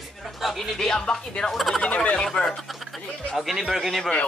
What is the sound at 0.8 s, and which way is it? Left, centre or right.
Speech, centre.